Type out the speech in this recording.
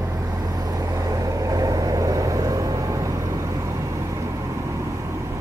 (no speech)